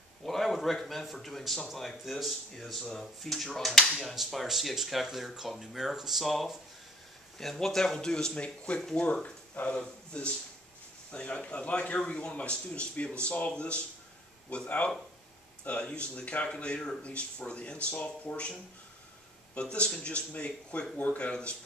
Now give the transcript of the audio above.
What I would recommend for doing something like this is a feature on the TI-Nspire CX calculator called Numerical Solve. And what that will do is make quick work out of this thing. I'd like every one of my students to be able to solve this without using the calculator, at least for the nSolve portion. But this can just make quick work out of this.